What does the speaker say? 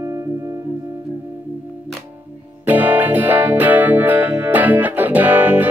(no speech)